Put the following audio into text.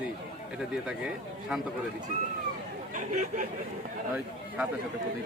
এটা দিয়ে তাকে শান্ত করে দিছি। ওই সাথে সাথে।